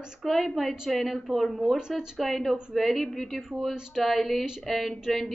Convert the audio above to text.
Subscribe my channel for more such kind of very beautiful, stylish and trendy.